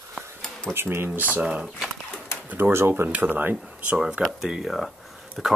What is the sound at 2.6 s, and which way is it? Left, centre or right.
Speech, right.